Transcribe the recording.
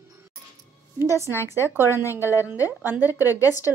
இந்த ஸ்நாக்ஸை குழந்தைங்கள்லேருந்து வந்திருக்கிற கெஸ்ட்.